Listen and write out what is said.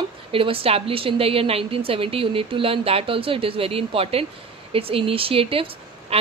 It was established in the year 1970. You need to learn that also. It is very important. Its initiatives.